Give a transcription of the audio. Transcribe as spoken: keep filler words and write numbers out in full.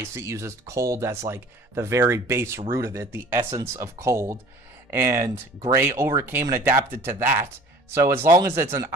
It uses cold as like the very base root of it, the essence of cold. And Gray overcame and adapted to that. So as long as it's an